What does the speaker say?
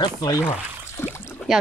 死了一会儿。要。